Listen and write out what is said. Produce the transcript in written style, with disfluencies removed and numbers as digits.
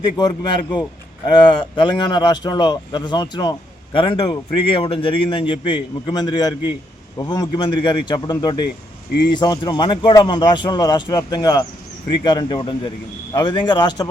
కోరిక మేరకు తెలంగాణ రాష్ట్రంలో గత సంవత్సరం కరెంటు ఫ్రీగా ఇవ్వడం జరిగిందని చెప్పి ముఖ్యమంత్రి గారికి, ఉప ముఖ్యమంత్రి గారికి చెప్పడంతో ఈ సంవత్సరం మనకు కూడా మన రాష్ట్రంలో రాష్ట్ర వ్యాప్తంగా ఫ్రీ కరెంట్ ఇవ్వడం జరిగింది. ఆ విధంగా రాష్ట్ర